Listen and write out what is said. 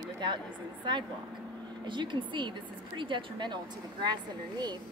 Without using the sidewalk. As you can see, this is pretty detrimental to the grass underneath.